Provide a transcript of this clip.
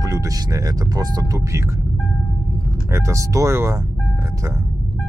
Ублюдочное, это просто тупик. Это стойло, это.